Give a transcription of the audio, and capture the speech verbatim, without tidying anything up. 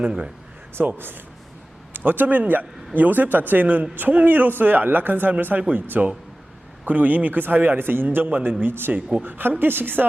거예요. 그래서 어쩌면 요셉 자체는 총리로서의 안락한 삶을 살고 있죠. 그리고 이미 그 사회 안에서 인정받는 위치에 있고 함께 식사.